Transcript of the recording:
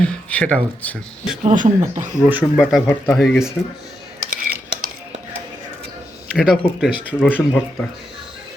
সেটা হচ্ছে রসুন বাটা। রসুন বাটা ভর্তা হয়ে গেছে। এটা খুব টেস্ট রসুন ভর্তা।